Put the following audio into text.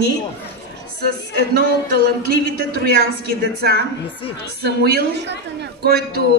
С едно от талантливите троянски деца, Самуил, който